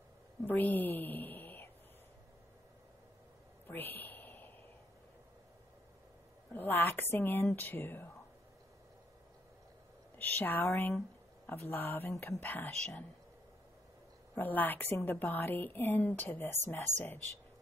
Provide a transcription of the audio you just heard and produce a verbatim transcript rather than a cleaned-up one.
Breathe. Breathe. Relaxing into the showering of love and compassion. Relaxing the body into this message.